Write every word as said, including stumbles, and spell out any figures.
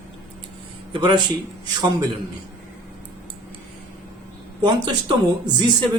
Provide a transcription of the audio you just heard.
এবার আসি সম্মেলন নিয়ে। পঞ্চাশতম জি সেভেন।